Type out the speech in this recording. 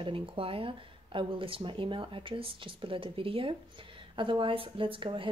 And inquire. I will list my email address just below the video. Otherwise, let's go ahead.